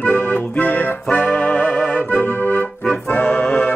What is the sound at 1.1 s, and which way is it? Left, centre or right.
Music, left.